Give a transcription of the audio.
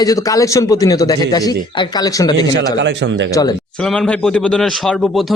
যেহেতু কালেকশন প্রতিনিয়ত দেখাইতে আসি, আর কালেকশনটা দেখে ইনশাআল্লাহ কালেকশন দেখা। চলেন। সুলেমান ভাই, প্রতিবেদনের সর্বপ্রথম।